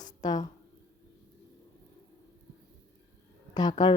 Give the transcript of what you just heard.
রাস্তা। ঢাকার।